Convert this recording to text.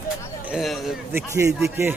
দেখি এইদিকে।